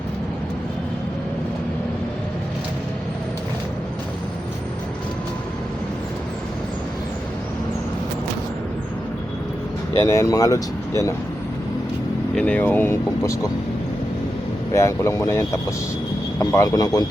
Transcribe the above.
Yan na yan mga lods. Yan na. Yan na yung compost ko. Hayaan ko lang muna yan, tapos tambakan ko ng konti.